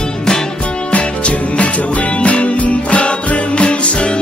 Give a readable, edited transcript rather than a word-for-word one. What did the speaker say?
จึงจะวินตราตรึงซึ้ง